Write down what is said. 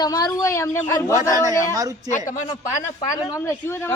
તમારું હોય એમને બોલ બોલ કરો લે. અમારું જ છે. આ તમારો પાન પાન. નામ લખ્યું હોય.